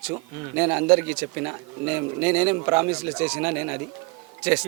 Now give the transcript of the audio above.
నేను అందరికీ చెప్పిన, నేనేం ప్రామిస్లు చేసినా నేను అది చేస్తాను.